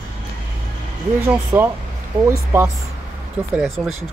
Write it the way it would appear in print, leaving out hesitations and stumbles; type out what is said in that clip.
Vejam só o espaço que oferece. Vamos ver se a gente